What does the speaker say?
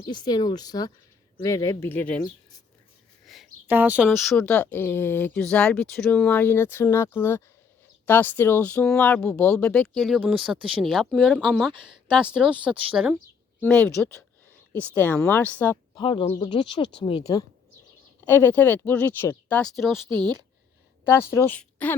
İsteyen olursa verebilirim. Daha sonra şurada güzel bir türüm var yine tırnaklı. Dusty Rose'um var. Bu bol bebek geliyor. Bunun satışını yapmıyorum ama Dusty Rose satışlarım mevcut. İsteyen varsa, pardon, bu Richard mıydı? Evet, bu Richard. Dusty Rose değil. Dusty Rose hemen.